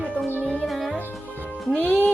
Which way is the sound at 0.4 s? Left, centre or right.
Left.